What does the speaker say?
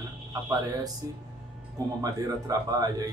Aparece como a madeira trabalha.